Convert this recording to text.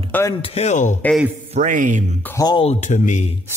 Until a frame called to me.